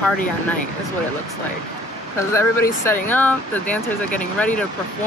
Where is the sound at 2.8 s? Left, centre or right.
Centre.